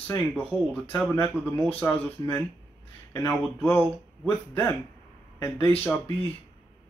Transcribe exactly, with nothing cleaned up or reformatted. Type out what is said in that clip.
Saying, Behold, the tabernacle of the Most High is with men, and I will dwell with them, and they shall be.